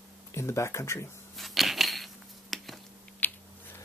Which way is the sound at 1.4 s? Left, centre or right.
Centre.